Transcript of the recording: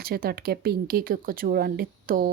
పిలిచేటట్టుకే పింకీ కుక్క చూడండి.